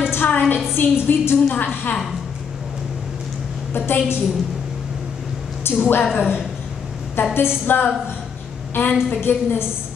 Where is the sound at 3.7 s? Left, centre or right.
Left.